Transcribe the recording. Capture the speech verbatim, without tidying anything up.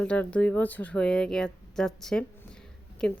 দুই বছর হয়ে যাচ্ছে, কিন্তু।